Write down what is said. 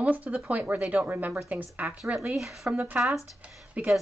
Almost to the point where they don't remember things accurately from the past because